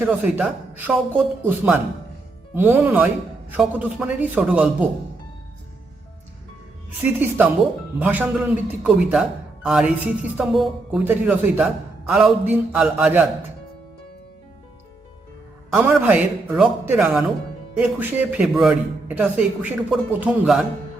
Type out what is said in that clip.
রচয়িতা শওকত উসমান। মন নয়, শওকত উসমানেরই ছোট গল্প। স্মৃতিস্তম্ভ ভাষা আন্দোলন ভিত্তিক কবিতা, আর এই স্মৃতিস্তম্ভ কবিতাটির রচয়িতা আলাউদ্দিন আল আজাদ। আমার ভাইয়ের রক্তে রাঙানো 21শে ফেব্রুয়ারি, এটা হচ্ছে 21-এর উপর প্রথম গান।